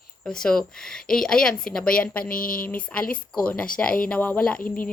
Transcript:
So, eh, ayan, sinabayan pa ni Miss Alice ko na siya ay nawawala. Hindi.